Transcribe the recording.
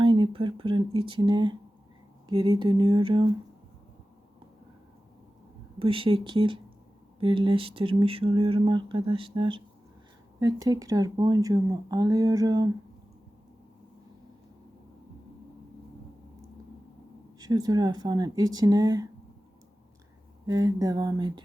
Aynı pırpırın içine geri dönüyorum. Bu şekil birleştirmiş oluyorum arkadaşlar. Ve tekrar boncuğumu alıyorum. Şu zürafanın içine ve devam ediyorum.